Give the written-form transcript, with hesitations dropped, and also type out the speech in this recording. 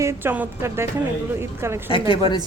চমৎকার দেখেন, এগুলো ঈদ কালেকশন একেবারে।